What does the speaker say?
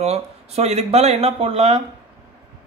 So இதுக்கு பதிலாக என்ன போடலாம்?